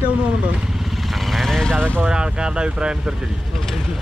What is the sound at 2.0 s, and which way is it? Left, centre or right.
Speech, right.